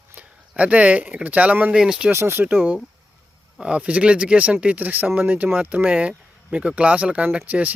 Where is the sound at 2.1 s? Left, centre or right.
Right.